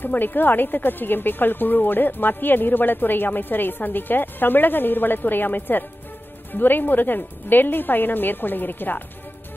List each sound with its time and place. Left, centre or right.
0.0 s speech: left